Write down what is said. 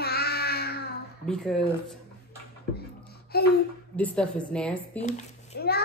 Because this stuff is nasty.